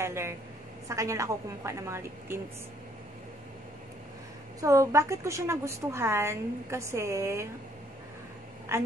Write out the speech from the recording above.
Seller. Sa kanya lang ako kumukuha ng mga lip tints. So, bakit ko siya nagustuhan? Kasi,